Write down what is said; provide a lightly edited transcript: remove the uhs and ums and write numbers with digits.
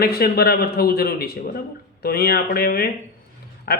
Connection બરાબર થવું જરૂરી છે, બરાબર. તો અહીંયા આપણે હવે આ.